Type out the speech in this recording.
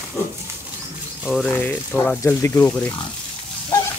और थोड़ा जल्दी ग्रो करे।